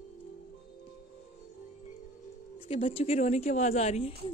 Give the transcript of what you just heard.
इसके बच्चों के रोने की आवाज़ आ रही है।